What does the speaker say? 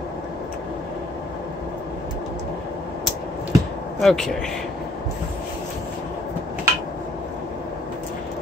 Okay.